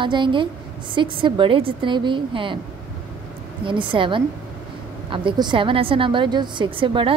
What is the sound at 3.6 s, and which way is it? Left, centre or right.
A woman's voice, centre.